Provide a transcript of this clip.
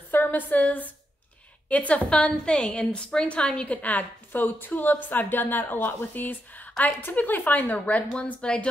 Thermoses. It's a fun thing. In springtime, you can add faux tulips. I've done that a lot with these. I typically find the red ones, but I